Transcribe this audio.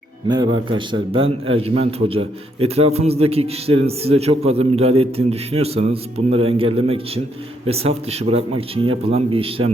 Merhaba arkadaşlar, ben Ercüment Hoca. Etrafınızdaki kişilerin size çok fazla müdahale ettiğini düşünüyorsanız bunları engellemek için ve saf dışı bırakmak için yapılan bir işlem.